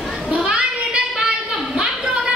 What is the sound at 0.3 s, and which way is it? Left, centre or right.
Children playing, right.